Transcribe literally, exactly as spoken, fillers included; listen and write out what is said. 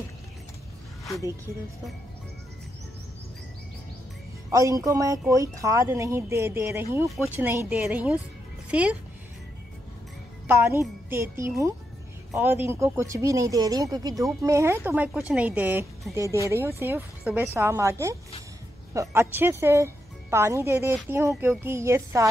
ये देखिए दोस्तों, और इनको मैं कोई खाद नहीं दे दे रही हूँ, कुछ नहीं दे रही हूँ, सिर्फ पानी देती हूँ और इनको कुछ भी नहीं दे रही हूँ क्योंकि धूप में है तो मैं कुछ नहीं दे दे दे रही हूँ। सिर्फ सुबह शाम आके अच्छे से पानी दे देती हूँ क्योंकि ये सारे।